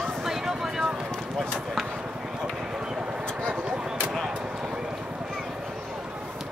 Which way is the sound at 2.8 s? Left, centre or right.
Centre.